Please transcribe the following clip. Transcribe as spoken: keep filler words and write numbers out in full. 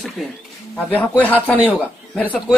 सकते हैं। अब यहाँ कोई हादसा नहीं होगा, मेरे साथ कोई।